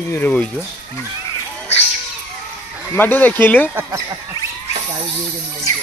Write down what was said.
ବଇଛୁ ମାଟି ଦେଖିଲୁ।